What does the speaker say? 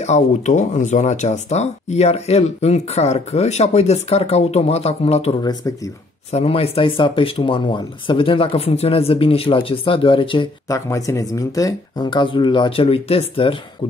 Auto în zona aceasta, iar el încarcă și apoi descarcă automat acumulatorul respectiv. Să nu mai stai să apeși tu manual. Să vedem dacă funcționează bine și la acesta, deoarece, dacă mai țineți minte, în cazul acelui tester cu